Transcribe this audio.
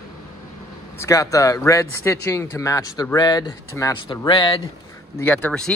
It's got the red stitching to match the red, to match the red. You got the receipt.